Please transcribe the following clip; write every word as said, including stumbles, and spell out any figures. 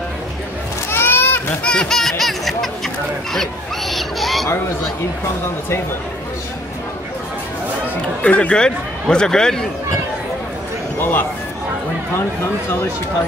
Ari was like eating crumbs on the table. Is it good? Was it good? Wawa. When Con comes, tell her she probably.